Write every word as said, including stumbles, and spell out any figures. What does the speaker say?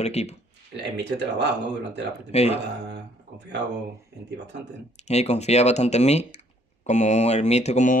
El equipo. El, el míster te la ha dado, ¿no? Durante la pretemporada, ha confiado en ti bastante, ¿no? Y confía bastante en mí, como el míster, como.